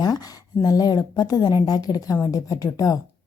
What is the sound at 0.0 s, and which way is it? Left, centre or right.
Speech, left.